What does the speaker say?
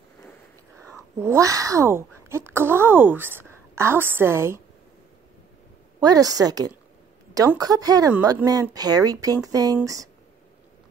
Wow, it glows, I'll say. Wait a second. Don't Cuphead and Mugman parry pink things?